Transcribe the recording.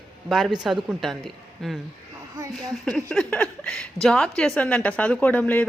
Barbie చదువుకుంటుంది. Job చేస్తుందంట, చదువుకోవడం లేదు.